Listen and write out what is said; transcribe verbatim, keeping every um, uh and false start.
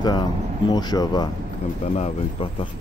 המושבה קטנטנה ומתפתחת.